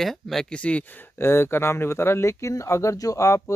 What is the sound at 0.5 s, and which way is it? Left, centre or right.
Speech, centre.